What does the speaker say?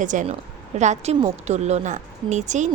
যেন। রাত্রি মুখ তুলল না, নিচেই।